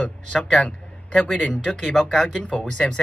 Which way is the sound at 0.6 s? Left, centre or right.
Left.